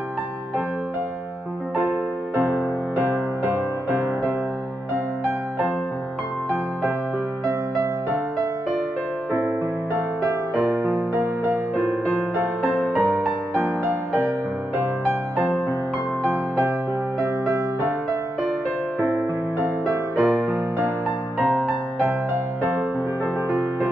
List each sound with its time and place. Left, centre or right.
2.3 s music: right
7.4 s music: right
12.9 s music: centre
19.0 s music: right
20.2 s music: centre